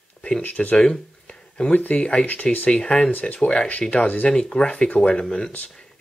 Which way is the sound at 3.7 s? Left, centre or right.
Left.